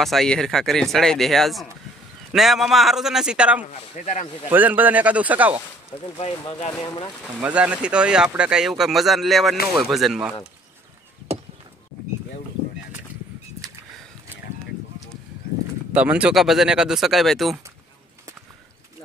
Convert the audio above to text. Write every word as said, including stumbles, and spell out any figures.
પાછા એ હરખા કરીને સડાઈ દે આજ. ને મામા હારું છે ને? સીતારામ. સીતારામ સીતારામ. ભજન ભજન એકાદું સકાવો. ભજનભાઈ મજા નહીં હમણાં. મજા નથી તો એ આપણે કઈ એવું કઈ મજા લેવાની ન હોય ભજનમાં. તો મનસુખા ભજન એકાદું સકાય ભાઈ તું.